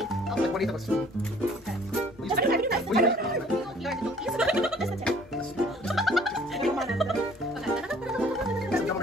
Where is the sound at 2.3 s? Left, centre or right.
Right.